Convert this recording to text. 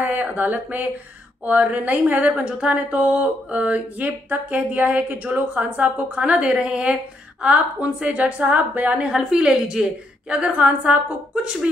है अदालत में। और नईम हैदर पंजोथा ने तो ये तक कह दिया है कि जो लोग खान साहब को खाना दे रहे हैं, आप उनसे जज साहब बयान हल्फी ले लीजिए कि अगर खान साहब को कुछ भी।